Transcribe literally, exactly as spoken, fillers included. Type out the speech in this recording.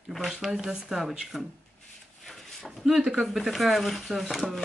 Обошлась доставочка. Ну, это как бы такая вот